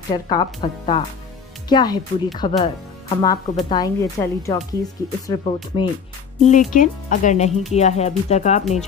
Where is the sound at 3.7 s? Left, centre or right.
Centre.